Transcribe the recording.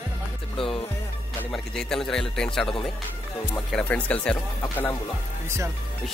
ఇప్పుడు మళ్ళీ మనకి జగిత్యాల నుంచి రైలు ట్రైన్ స్టార్ట్ అవుతుంది. సో మాకు ఇక్కడ ఫ్రెండ్స్ కలిశారు. అక్క నామ్ బోలో. విశాల్.